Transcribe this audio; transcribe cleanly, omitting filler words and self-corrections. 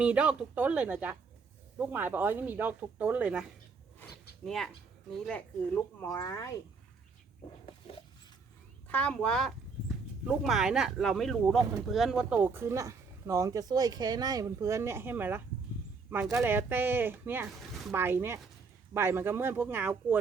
มีดอกทุกต้นเลยนะจ๊ะ ลูกไม้ป้าอ้อยนี่มีดอกทุกต้นเลยนะ เนี่ยนี่แหละคือลูกไม้ ถามว่า ลูกไม้น่ะ เราไม่รู้หรอกเพื่อนๆว่าโตขึ้นน่ะน้องจะสวยแค่ไหนเพื่อนๆเนี่ยเห็นไหมล่ะ มันก็แล้วแต่เนี่ยใบเนี่ย ใบมันก็เหมือนพวกงาวกวน